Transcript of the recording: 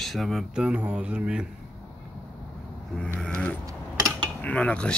Sababdan hozir men mana.